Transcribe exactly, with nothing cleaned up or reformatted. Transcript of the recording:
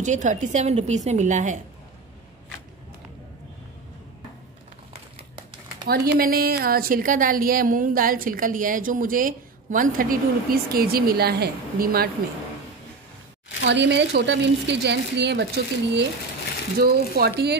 मुझे thirty seven rupees में मिला है। और ये मैंने छिलका दाल लिया है, मूंग दाल छिलका लिया है, जो मुझे one thirty two rupees K G मिला है डीमार्ट में। और ये मैंने छोटा बीम्स के जैम्स लिए हैं बच्चों के लिए, जो फोर्टी एट।